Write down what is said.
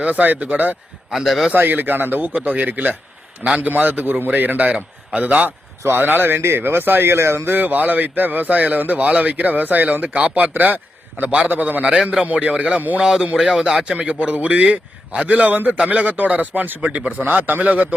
விவசாயத்துக்கூட அந்த விவசாயிகளுக்கான அந்த ஊக்கத்தொகை இருக்குல்ல, 4 மாதத்துக்கு ஒரு முறை 2000, அதுதான். ஸோ அதனால வேண்டி விவசாயிகளை வந்து வாழ வைத்த, விவசாயிகளை வந்து வாழ வைக்கிற, விவசாயிகளை வந்து காப்பாற்றுற அந்த பாரத பிரதமர் நரேந்திர மோடி அவர்களை 3வது முறையா வந்து ஆட்சி அமைக்க போறது உறுதி. அதுல வந்து தமிழகத்தோட ரெஸ்பான்சிபிலிட்டி பர்சனா, தமிழகத்தோட.